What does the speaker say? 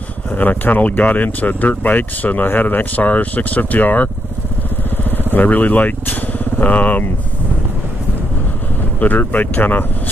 And I kind of got into dirt bikes, and I had an XR 650R, and I really liked the dirt bike kind of